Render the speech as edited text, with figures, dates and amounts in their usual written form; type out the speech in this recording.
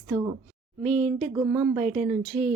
మీ ఇంటి గుమ్మం బయట నుంచి.